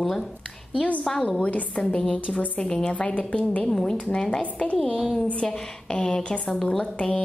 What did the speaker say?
E os valores também aí que você ganha vai depender muito, né, da experiência que essa doula tem.